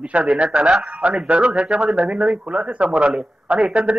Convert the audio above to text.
दिशा देण्यात आल्या आणि दररोज ह्याच्यामध्ये नवीन नवीन खुलासे समोर आले आणि एकंदरीत.